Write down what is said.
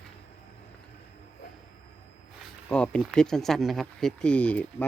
ก็เป็นคลิปสั้นๆนะครับ คลิปที่บ้าน